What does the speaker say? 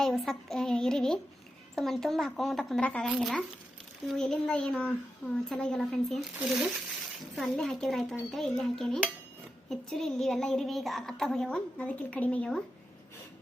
ಇವು ಸಕ್ ಇರಿವಿ. ಸೊ ಮನೆ ತುಂಬ ಹಾಕೊಂತ ಕುಂದ್ರಕ್ಕೆ ಆಗಂಗಿಲ್ಲ. ಇವು ಎಲ್ಲಿಂದ ಏನು ಚಲೋ ಆಗಿಲ್ಲ ಫ್ರೆಂಡ್ಸ್ ಇರಿವಿ. ಸೊ ಅಲ್ಲೇ ಹಾಕಿದ್ರಾಯ್ತು ಅಂತ ಇಲ್ಲೇ ಹಾಕೇನಿ. ಆ್ಯಕ್ಚುಲಿ ಇಲ್ಲಿ ಎಲ್ಲ ಇರಿವಿ ಈಗ ಅತ್ತ ಹೋಗ್ಯಾವು, ಅದಕ್ಕೆ ಇಲ್ಲಿ ಕಡಿಮೆ ಆಗ್ಯಾವು.